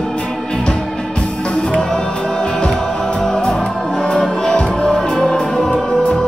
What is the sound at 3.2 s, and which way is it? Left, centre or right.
Music, centre.